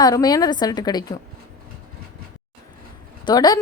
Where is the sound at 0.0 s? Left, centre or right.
Centre.